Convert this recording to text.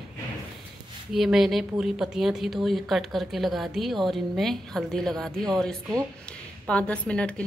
ये मैंने पूरी पत्तियां थी तो ये कट करके लगा दी और इनमें हल्दी लगा दी और इसको 5-10 मिनट के।